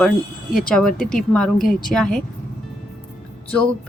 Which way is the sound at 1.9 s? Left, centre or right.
Centre.